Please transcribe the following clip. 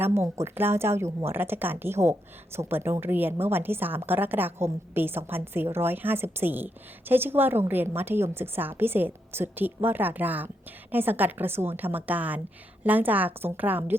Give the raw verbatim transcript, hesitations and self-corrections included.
ระมงกุฎเกล้าเจ้าอยู่หัวรัชกาลที่ หก ทรงเปิดโรงเรียนเมื่อวันที่ สาม กรกฎาคม ปี สองพันสี่ร้อยห้าสิบสี่ ใช้ชื่อว่าโรงเรียนมัธยมศึกษาพิเศษสุทธิวราราม ในสังกัดกระทรวงธรรมการ หลังจากสงครามยุ